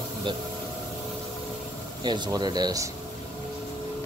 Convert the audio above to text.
But it is what it is.